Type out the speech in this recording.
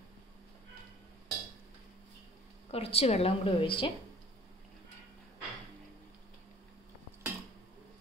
കുറച്ച് വെള്ളം കൂടി ഒഴിച്ച്.